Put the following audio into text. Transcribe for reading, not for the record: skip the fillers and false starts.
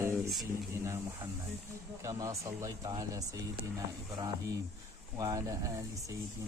آل سيدنا محمد كما صليت على سيدنا إبراهيم وعلى آل سيدنا.